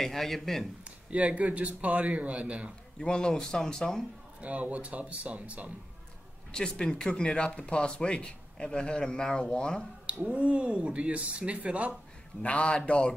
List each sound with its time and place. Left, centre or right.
0.0 s speech: centre
0.8 s speech: right
3.0 s speech: centre
4.4 s speech: right
6.5 s speech: centre
10.2 s speech: right
12.4 s a man's voice: left